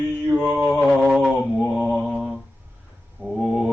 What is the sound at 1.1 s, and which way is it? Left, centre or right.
Mantra, centre.